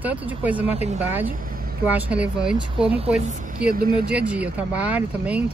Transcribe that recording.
Tanto de coisas da maternidade, que eu acho relevante, como coisas que do meu dia a dia. Eu trabalho também,